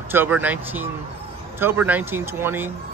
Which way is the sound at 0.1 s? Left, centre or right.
Centre.